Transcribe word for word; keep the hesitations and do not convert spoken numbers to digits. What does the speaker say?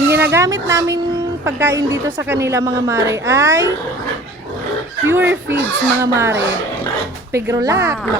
Ang ginagamit namin pagkain dito sa kanila, mga mare, ay Pure Feeds, mga mare. Pigrolac, Wow.